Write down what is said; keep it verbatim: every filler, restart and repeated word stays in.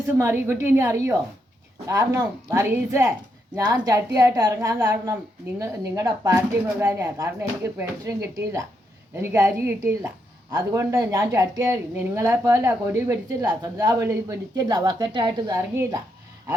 മറിയക്കുട്ടീനെ അറിയോ? കാരണം വർഗീസേ, ഞാൻ ചട്ടിയായിട്ട് ഇറങ്ങാൻ കാരണം നിങ്ങൾ നിങ്ങളുടെ പാർട്ടി മുഖേനയാണ്. കാരണം എനിക്ക് പെൻഷൻ കിട്ടിയില്ല, എനിക്ക് അരി കിട്ടിയില്ല. അതുകൊണ്ട് ഞാൻ ചട്ടിയായി നിങ്ങളെപ്പോലെ കൊടി പിടിച്ചില്ല, സന്താവളി പിടിച്ചില്ല, ബക്കറ്റായിട്ട് ഇറങ്ങിയില്ല.